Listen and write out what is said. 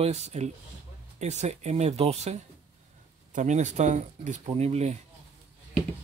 Es el SM12, también está disponible.